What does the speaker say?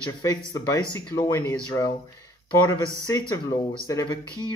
Affects the basic law in Israel, part of a set of laws that have a key